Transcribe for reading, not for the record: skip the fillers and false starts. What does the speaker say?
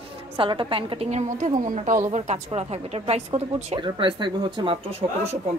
সালোয়ারটা pant cutting এর মধ্যে এবং অন্যটা অল ওভার কাজ করা থাকবে। এটার প্রাইস কত পড়ছে? এটার প্রাইস থাকবে হচ্ছে মাত্র 1750।